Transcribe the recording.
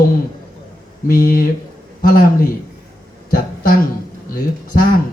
มีพระราชดำริ จัดตั้งหรือสร้าง